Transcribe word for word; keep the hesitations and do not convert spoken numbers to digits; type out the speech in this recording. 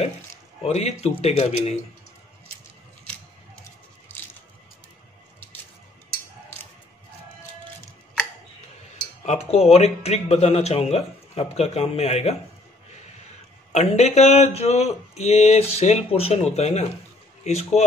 और ये टूटेगा भी नहीं। आपको और एक ट्रिक बताना चाहूँगा, आपका काम में आएगा। अंडे का जो ये सेल पोर्शन होता है ना, इसको।